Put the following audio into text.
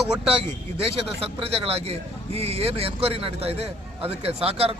ಒಟ್ಟಾಗಿ ಈ ದೇಶದ ಸತ್ಪ್ರಜೆಗಳಾಗಿ ಈ ಏನು ಎನ್ಕ್ವೈರಿ ನಡೀತಾ ಇದೆ, ಅದಕ್ಕೆ ಸಹಕಾರ.